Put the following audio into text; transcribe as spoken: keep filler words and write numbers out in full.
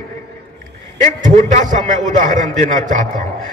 एक छोटा सा मैं उदाहरण देना चाहता हूं।